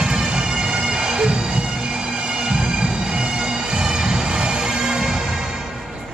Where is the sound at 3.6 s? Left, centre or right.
Right.